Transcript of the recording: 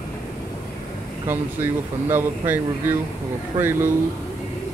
Coming to you with another paint review of a Prelude.